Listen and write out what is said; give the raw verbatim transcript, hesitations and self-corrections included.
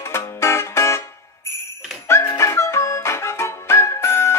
(no speech)